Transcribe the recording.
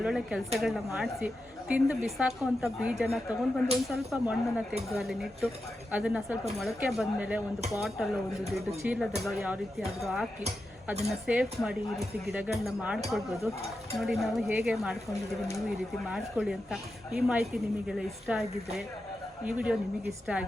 ಒಳ್ಳೊಳ್ಳೆ ಕೆಲಸಗಳನ್ನ ಮಾಡಿಸಿ, ತಿಂದು ಬಿಸಾಕುವಂಥ ಬೀಜನ ತೊಗೊಂಡು ಬಂದು ಒಂದು ಸ್ವಲ್ಪ ಮಣ್ಣನ್ನು ತೆಗೆದು ಅಲ್ಲಿ ನೆಟ್ಟು, ಅದನ್ನು ಸ್ವಲ್ಪ ಮೊಳಕೆ ಬಂದಮೇಲೆ ಒಂದು ಪಾಟಲ್ಲೋ ಒಂದು ದೊಡ್ಡ ಚೀಲದಲ್ಲೋ ಯಾವ ರೀತಿ ಆದರೂ ಹಾಕಿ ಅದನ್ನು ಸೇಫ್ ಮಾಡಿ ಈ ರೀತಿ ಗಿಡಗಳನ್ನ ಮಾಡ್ಕೊಳ್ಬೋದು. ನೋಡಿ, ನಾವು ಹೇಗೆ ಮಾಡ್ಕೊಂಡಿದ್ದೀವಿ, ನೀವು ಈ ರೀತಿ ಮಾಡ್ಕೊಳ್ಳಿ ಅಂತ. ಈ ಮಾಹಿತಿ ನಿಮಗೆಲ್ಲ ಇಷ್ಟ ಆಗಿದ್ದರೆ, ಈ ವಿಡಿಯೋ ನಿಮಗೆ ಇಷ್ಟ.